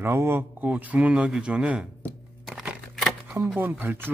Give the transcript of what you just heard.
라오아 거 주문하기 전에 한번 발주.